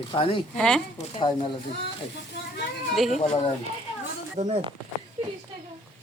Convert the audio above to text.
পানি? হ্যাঁ। কোথায় মেলা দিন। দেখি। বলা যায় না।